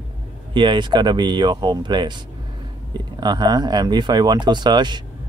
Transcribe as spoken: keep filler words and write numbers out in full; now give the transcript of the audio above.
Here is gonna be your home place. Uh-huh. And if I want to search.